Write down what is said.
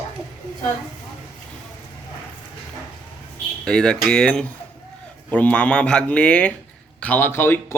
এই দেখেন ওর মামা ভাগ্নে খাওয়া খাওয়ি।